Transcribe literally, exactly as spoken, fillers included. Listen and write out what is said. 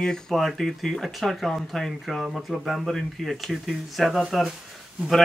एक पार्टी थी, अच्छा काम था इनका, मतलब बैम्बर इनकी अच्छी थी, ज़्यादातर।